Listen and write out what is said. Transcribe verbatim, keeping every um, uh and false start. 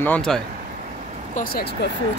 Aren't I? Bus Expert four.